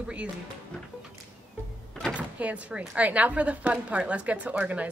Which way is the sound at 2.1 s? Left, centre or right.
Right.